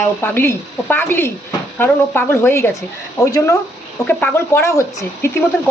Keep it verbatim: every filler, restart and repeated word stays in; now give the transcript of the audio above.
ও পাগলি, ও পাগলি, কারণ ও পাগল হয়েই গেছে। ওই জন্য ওকে পাগল করা হচ্ছে রীতিমতন।